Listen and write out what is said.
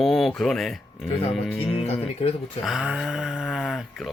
그러네. 그래서 아마 긴 가슴이 그래서 붙지 않나. 아, 그렇.